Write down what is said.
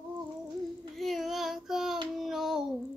Here I come, no.